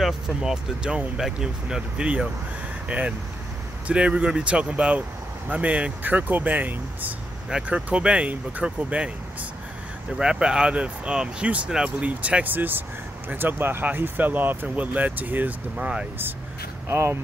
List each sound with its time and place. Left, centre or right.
0.0 s speech: centre
10.1 s speech: centre
12.5 s speech: right
15.8 s speech: centre
16.9 s speech: right